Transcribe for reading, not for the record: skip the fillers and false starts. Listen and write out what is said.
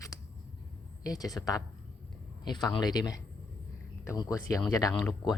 เอ๊ะจะสตาร์ท ให้ฟังเลยได้ไหม แต่ผมกลัวเสียงมันจะดังรบกวน